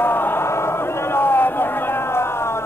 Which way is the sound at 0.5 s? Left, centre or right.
Left.